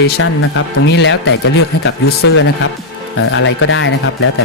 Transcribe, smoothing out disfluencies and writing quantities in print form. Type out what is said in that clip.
นะครับ ตรงนี้แล้วแต่จะเลือกให้กับ User นะครับอะไรก็ได้นะครับ แล้วแต่